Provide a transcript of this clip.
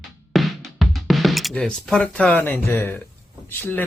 이제 스파르탄의 이제 실내.